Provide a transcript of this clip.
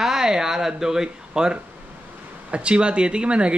यार हद हो गई। और अच्छी बात ये थी कि मैं।